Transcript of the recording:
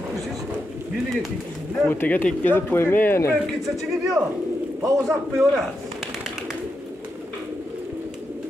Qo'ysangiz beliga tekkizinglar. Ko'tiga tekkizib qo'ymang yana. Ko'payib ketsa-chi video. Pauza qilib qo'yaverasiz.